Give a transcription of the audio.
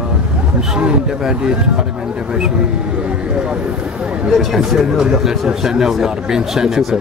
ماشي دابا هذه تقريبا دابا شي 30 سنة ولا 40 سنة.